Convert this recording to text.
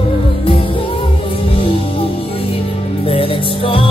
And then it's gone.